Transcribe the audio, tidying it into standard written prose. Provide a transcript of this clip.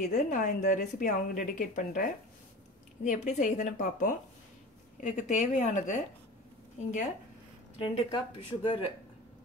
இது நான் இந்த ரெசிபி அவங்க டெடிகேட் பண்ணுறேன். இது எப்படி செய்யுதுன்னு பார்ப்போம். இதுக்கு தேவையானது இங்கே 2 கப் சுகர்.